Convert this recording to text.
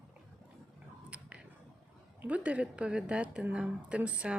Буде відповідати нам тим самим.